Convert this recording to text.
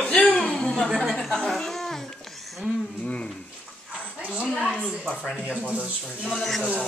Zoom. My friend, he has one of those syringes. That's all.